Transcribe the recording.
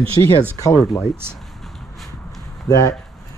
And she has colored lights that